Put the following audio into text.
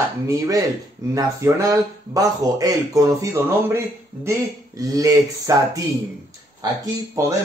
Nivel nacional bajo el conocido nombre de Lexatin. Aquí podemos